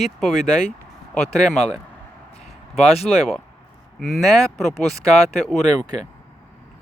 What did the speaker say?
Відповідей отримали. Важливо не пропускати уривки.